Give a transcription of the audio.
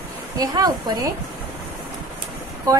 ଏହା ଉପରେ।